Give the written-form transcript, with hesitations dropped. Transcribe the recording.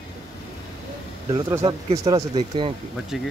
डलोत्रा साहब, किस तरह से देखते हैं कि बच्चे की?